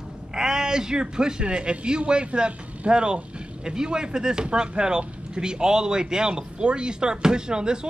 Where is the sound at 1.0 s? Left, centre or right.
Right.